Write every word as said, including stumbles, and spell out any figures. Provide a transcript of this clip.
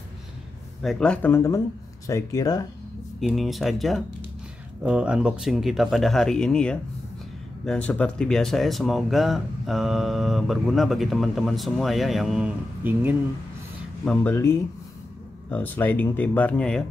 Baiklah teman-teman, saya kira ini saja uh, unboxing kita pada hari ini ya. Dan seperti biasa ya, semoga uh, berguna bagi teman-teman semua ya yang ingin membeli uh, sliding T-barnya ya.